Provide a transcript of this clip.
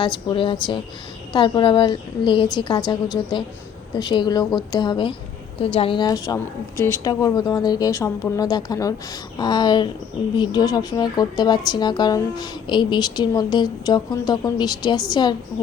কাজ পড়ে আছে। তারপর আবার লেগেছি কাচাকুচোতে, তো সেগুলোও করতে হবে। তো জানি না, চেষ্টা করবো তোমাদেরকে সম্পূর্ণ দেখানোর। আর ভিডিও সবসময় করতে পারছি না, কারণ এই বৃষ্টির মধ্যে যখন তখন বৃষ্টি আসছে আর।